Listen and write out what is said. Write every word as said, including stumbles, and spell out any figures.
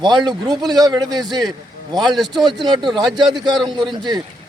వాళ్ళు గ్రూపులుగా విడదీసి వాళ్ళు ఇష్టం వచ్చినట్టు రాజ్యాధికారం గురించి.